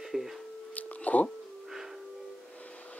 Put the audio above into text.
Ngo?